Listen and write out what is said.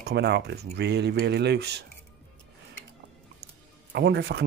Coming out, but it's really, really loose. I wonder if I can